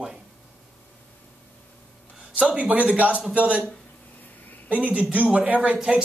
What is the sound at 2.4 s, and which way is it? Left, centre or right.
Speech, right.